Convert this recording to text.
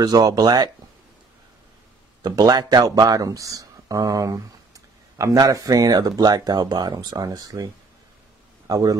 Is all black. The blacked out bottoms. I'm not a fan of the blacked out bottoms, honestly. I would have